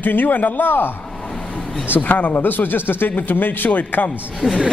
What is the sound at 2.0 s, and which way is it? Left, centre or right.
A man's voice, left.